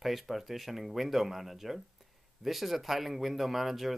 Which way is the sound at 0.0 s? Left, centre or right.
Centre.